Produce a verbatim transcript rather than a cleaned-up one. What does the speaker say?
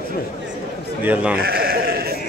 ديال لانا.